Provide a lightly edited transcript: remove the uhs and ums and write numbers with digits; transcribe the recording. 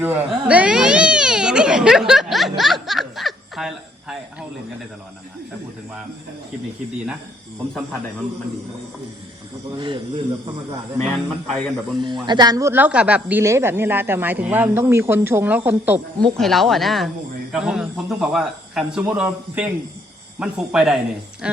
นี่ ไทยไทยเฮาเล่นกันได้ตลอดนะแต่พูดถึงว่าคลิปนี้คลิปดีนะ ผมสัมผัสได้มันดี มันกำลังเลื่อนลื่นแบบธรรมชาติ แมนมันไปกันแบบมวน อาจารย์วุฒิแล้วกับแบบดีเลยแบบนี้ละแต่หมายถึงว่ามันต้องมีคนชงแล้วคนตบมุกให้เราอ่ะนะ ๆกับผมต้องบอกว่าคันสมมติว่าเพลงมันฟุกไปได้เนี่ย